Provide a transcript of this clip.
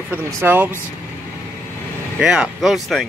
For themselves. Yeah, those things.